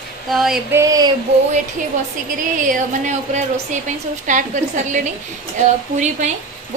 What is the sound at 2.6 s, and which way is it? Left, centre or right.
A woman's voice, right.